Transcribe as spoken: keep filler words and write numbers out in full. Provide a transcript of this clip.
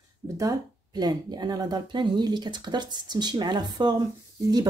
ب dalle plane، لأن la dalle plane هي اللي كتقدر تمشي مع la forme اللي.